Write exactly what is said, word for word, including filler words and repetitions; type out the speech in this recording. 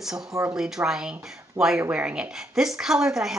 So horribly drying while you're wearing it. This color that I have